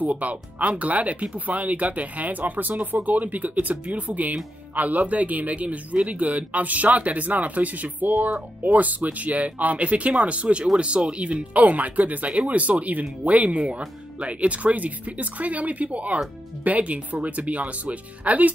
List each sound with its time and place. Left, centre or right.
0.0 s speech: right